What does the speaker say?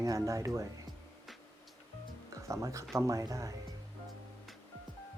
งานได้ด้วย สามารถ customize ได้